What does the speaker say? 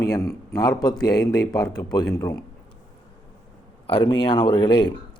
எண் 45ஐ பார்க்கப் போகின்றோம். அருமையானவர்களே,